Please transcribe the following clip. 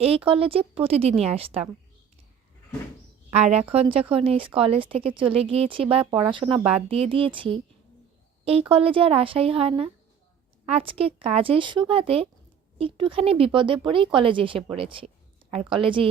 এই কলেজে প্রতিদিনই আসতাম। আর এখন যখন এই কলেজ থেকে চলে গিয়েছি বা পড়াশোনা বাদ দিয়ে দিয়েছি, এই কলেজে আর আসাই হয় না। আজকে কাজের সুবাদে একটুখানি বিপদে পড়েই কলেজে এসে পড়েছি। আর কলেজে।